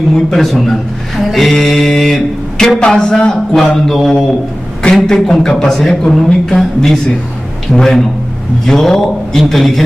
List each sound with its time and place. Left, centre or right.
0.1 s a man's voice: centre
3.5 s a man's voice: centre